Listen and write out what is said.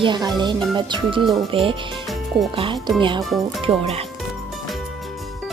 ကလည်း number 3လိုပဲကိုကသူများကိုပြောတာ။